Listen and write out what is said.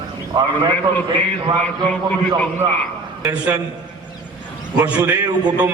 और मैं तो देशवासियों को भी कहूंगा। दर्शन वसुधैव कुटुंब।